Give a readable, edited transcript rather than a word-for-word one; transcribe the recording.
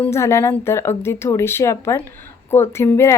झाल्यानंतर अगदी थोडीशी आपण कोथिंबीर.